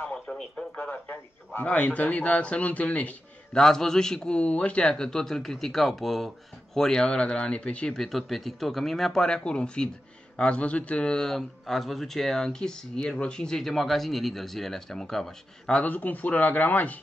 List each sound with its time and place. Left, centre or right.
0.0 s radio: centre
0.9 s a man's voice: left
1.7 s speech: left
3.5 s a man's voice: centre
7.9 s a man's voice: centre
15.8 s speech: left